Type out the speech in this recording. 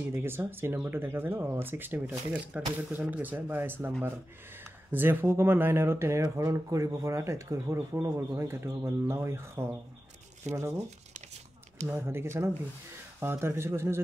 দেখিছা, চি নম্বৰটো দেখা যায় ন? অঁ, 60 মিটাৰ, ঠিক আছে। তাৰপিছত কুৱেশ্যনত কৈছে 22 নাম্বাৰ যে 4, 9 আৰু 10ৰে হৰণ কৰিব পৰা আটাইতকৈ সৰু পূৰ্ণবৰ্গ সংখ্যাটো হ'ব 900। কিমান হ'ব? 900, দেখিছা ন? বি। তাৰপিছত কুৱেশ্যন।